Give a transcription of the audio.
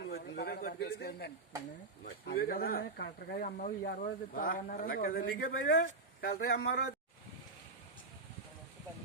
నువ్వే పట్టుకెళ్ళింది. మట్టి నువ్వే కదా. కలెక్టర్ గారి అమ్మ ఈఆర్ఓ అలా కదా, నీకే భయమే కలెక్టర్ అమ్మారు.